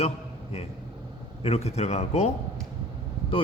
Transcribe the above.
예, 이렇게 들어가고 또.